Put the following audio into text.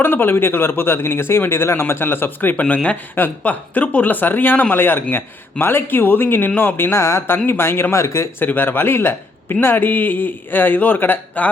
தொடர்ந்து பல வீடியோக்கள் வரப்போது. அதுக்கு நீங்கள் செய்ய வேண்டியதெல்லாம் நம்ம சேனலை சப்ஸ்கிரைப் பண்ணுங்க. அப்பா, திருப்பூரில் சரியான மழையாக இருக்குங்க. மழைக்கு ஒதுங்கி நின்னோம் அப்படின்னா தண்ணி பயங்கரமாக இருக்குது. சரி, வேறு வழி இல்லை. பின்னாடி ஏதோ ஒரு கடை.